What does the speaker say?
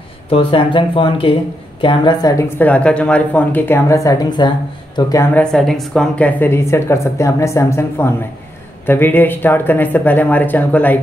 तो Samsung phone की camera settings पे जाकर जो हमारे फ़ोन की कैमरा सेटिंग्स है, तो कैमरा सेटिंग्स को हम कैसे रीसेट कर सकते हैं अपने सैमसंग फ़ोन में। तो वीडियो स्टार्ट करने से पहले हमारे चैनल को लाइक।